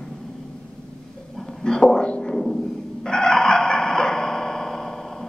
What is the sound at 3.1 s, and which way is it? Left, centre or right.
Fowl, centre.